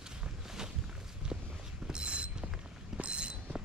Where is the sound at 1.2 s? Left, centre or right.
Right.